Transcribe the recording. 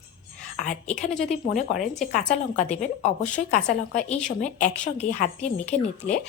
আর এখানে যদি মনে করেন যে কাঁচা লঙ্কা দেবেন, অবশ্যই কাঁচা লঙ্কা এই সময় একসঙ্গে হাত দিয়ে মেখে নিলে।